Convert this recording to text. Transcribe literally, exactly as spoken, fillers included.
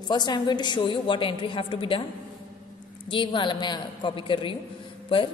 First I am going to show you what entry have to be done. ये वाला मैं copy कर रही हूँ, पर।